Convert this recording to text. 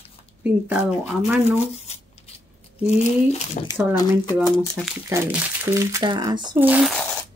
Pintado a mano. Y solamente vamos a quitar la tinta azul.